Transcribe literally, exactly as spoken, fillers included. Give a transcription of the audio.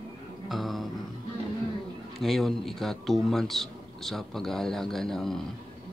Um, ngayon, ika two months sa pag-aalaga ng